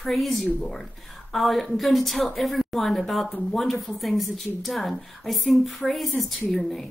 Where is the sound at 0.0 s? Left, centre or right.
Centre.